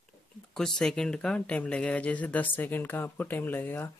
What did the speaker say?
कुछ सेकंड का टाइम लगेगा, जैसे 10 सेकंड का आपको टाइम लगेगा।